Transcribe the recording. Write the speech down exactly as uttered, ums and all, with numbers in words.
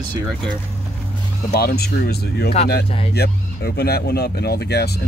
See right there. The bottom screw is that you open that. Copper Side. Yep. Open that one up and all the gas.